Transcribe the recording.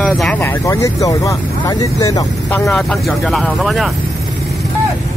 Giá vải có nhích rồi các bạn, đã nhích lên rồi, tăng trưởng trở lại rồi các bác nhá.